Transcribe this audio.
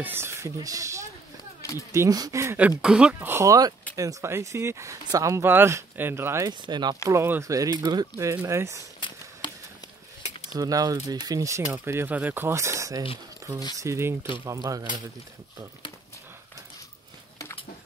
Just finish eating a good hot and spicy sambar and rice, and appalam was very good, very nice. So now we'll be finishing our Periya Father course and proceeding to Pamba Ganapati Temple.